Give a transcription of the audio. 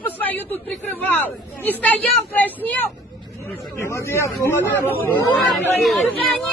Свою тут прикрывал. Не стоял, краснел. Молодец, молодец.